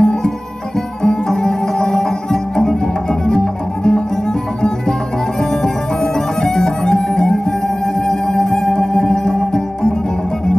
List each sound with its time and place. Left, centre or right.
0.0 s music: centre